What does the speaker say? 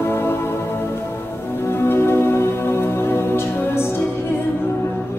I trusted him.